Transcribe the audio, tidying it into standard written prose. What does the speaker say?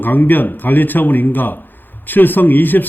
강변 관리처분인가 칠성